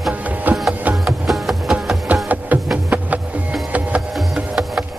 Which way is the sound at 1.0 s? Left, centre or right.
Centre.